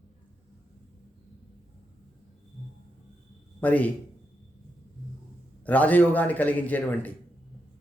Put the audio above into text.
మరి రాజయోగాన్ని కలిగించేటువంటి.